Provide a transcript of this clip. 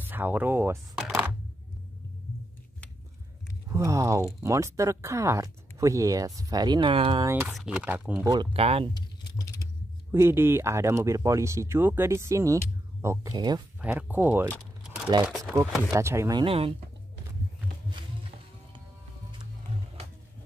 Saurus. Wow, monster car. Yes, very nice. Kita kumpulkan. Widih, ada mobil polisi juga di sini. Oke, very cool. Let's go, kita cari mainan.